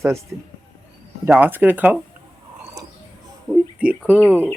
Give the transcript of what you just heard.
আস্তে এটা আওয়াজ করে খাও। ওই দেখো।